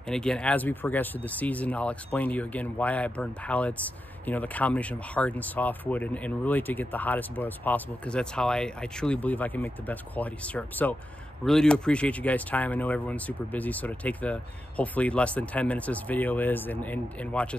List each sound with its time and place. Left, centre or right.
0.1 s speech: centre